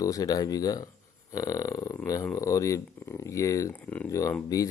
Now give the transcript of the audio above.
2 से 2.5 बीघा में हम, और ये जो हम बीज।